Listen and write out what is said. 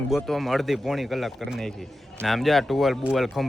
ગોતવામાં અડધી પોણી કલાક કરી નાખી. ને આમ જા ટુવાલ બુવાલ.